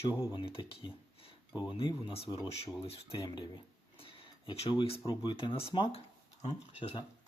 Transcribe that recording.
Чого вони такі? Бо вони у нас вирощувались в темряві. Якщо ви їх спробуєте на смак, щас я.